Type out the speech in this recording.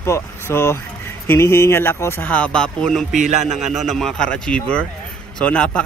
Po. So hinihingal ako sa haba po ng pila ng mga car achiever. So napaka